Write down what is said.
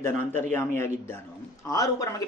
ಅಂತರ್ಯಾಮಿಯಾಗಿದ್ದಾನೋ ಆ ರೂಪ ನಮಗೆ.